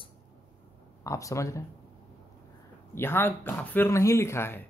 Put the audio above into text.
आप समझ रहे हैं, यहां काफिर नहीं लिखा है।